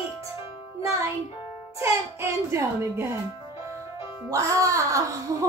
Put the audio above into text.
8, 9, 10, and down again. Wow.